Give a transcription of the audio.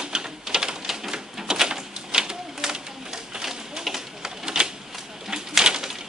Four gold medals from World.